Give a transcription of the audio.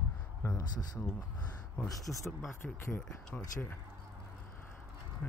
No, that's a silver. Watch just up back at kit. Watch it.